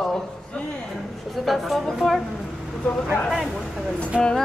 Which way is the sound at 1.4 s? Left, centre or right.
Centre.